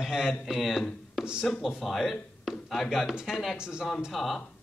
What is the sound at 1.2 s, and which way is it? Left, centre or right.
Speech, centre.